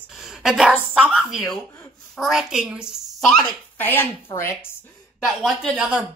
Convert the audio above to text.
And there's some of you freaking Sonic fan fricks that want another.